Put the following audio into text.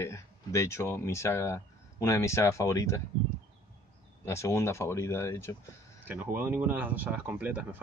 De hecho, mi saga, una de mis sagas favoritas. La segunda favorita, de hecho. Que no he jugado ninguna de las dos sagas completas, me